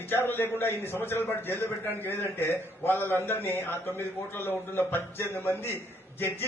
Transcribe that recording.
విచారణ లేకుండా ఇన్ని సంవత్సరాల పాటు జైల్లో పెట్టడానికి లేదంటే వాళ్ళందరినీ ఆ 9 కోట్లలో ఉంటున్న 18 మంది జడ్జి.